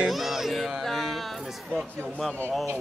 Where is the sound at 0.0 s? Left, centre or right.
Centre.